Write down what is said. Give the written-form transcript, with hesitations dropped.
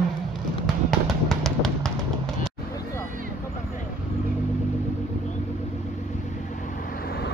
(no speech)